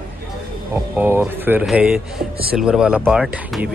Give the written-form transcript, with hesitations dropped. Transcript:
और फिर है सिल्वर वाला पार्ट, ये भी।